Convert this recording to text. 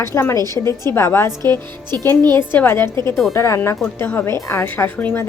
আসলাম আর এসে দেখছি বাবা আজকে চিকেন নিয়ে এসছে বাজার থেকে, তো ওটা রান্না করতে হবে। আর শাশুড়ি মা।